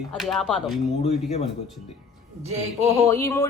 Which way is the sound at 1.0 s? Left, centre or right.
Centre.